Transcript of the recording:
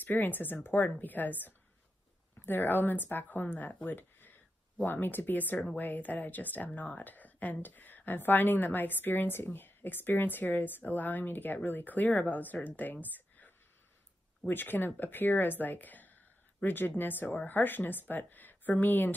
Experience is important because there are elements back home that would want me to be a certain way that I just am not. And I'm finding that my experience here is allowing me to get really clear about certain things, which can appear as like rigidness or harshness, but for me, in